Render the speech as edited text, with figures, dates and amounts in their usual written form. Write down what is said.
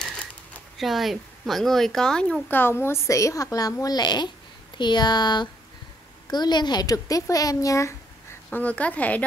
Rồi, mọi người có nhu cầu mua sỉ hoặc là mua lẻ thì cứ liên hệ trực tiếp với em nha. Mọi người có thể.